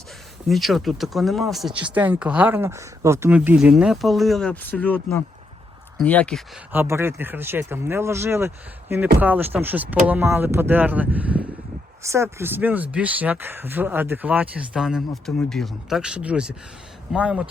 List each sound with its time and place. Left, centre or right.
0.4 s speech: centre
6.7 s speech: centre